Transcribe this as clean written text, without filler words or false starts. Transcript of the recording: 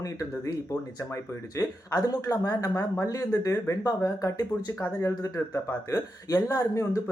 தோணிட்டு இருந்தது இப்போ நிச்சயமாய் போயிடுச்சு. அது மட்டும் இல்லாம நம்ம மல்லி இருந்துட்டு வெண்பாவை கட்டி பிடிச்சி கதை எழுதிட்டு இருந்த பார்த்து எல்லாருமே வந்து.